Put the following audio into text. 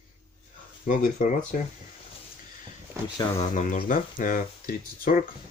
Много информации. Не вся она нам нужна. 30-40.